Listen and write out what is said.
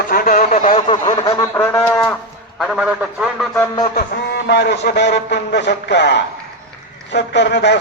चेंडू आहे त्या धावचं झेल खाली प्रणव आणि मला वाटतं चेंडू चाललाय तर सीमारेषे बाहेर उत्तुंग षटकार. षटकारने धाव.